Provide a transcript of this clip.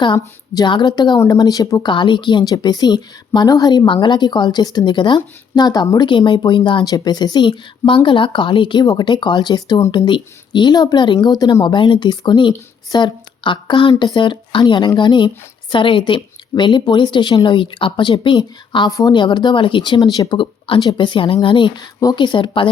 జాగ్రత్తగా ఉండమని చెప్పు కాళీకి అని చెప్పేసి మనోహరి మంగళకి కాల్ చేస్తుంది కదా, నా తమ్ముడికి ఏమైపోయిందా అని చెప్పేసేసి మంగళ కాళీకి ఒకటే కాల్ చేస్తూ ఉంటుంది. ఈ లోపల రింగ్ అవుతున్న మొబైల్ని తీసుకొని సార్ అక్క అంట సార్ అని అనగానే, సరే అయితే వెళ్ళి పోలీస్ స్టేషన్లో అప్పచెప్పి ఆ ఫోన్ ఎవరిదో వాళ్ళకి ఇచ్చేయమని చెప్పు అని చెప్పేసి అనగానే, ఓకే సార్ పద.